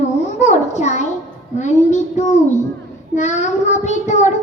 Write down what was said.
নম্বর চাই আনবি তুই, নাম হবে তোর।